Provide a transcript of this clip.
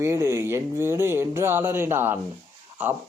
வீடு, என் வீடு என்று அலறினான்.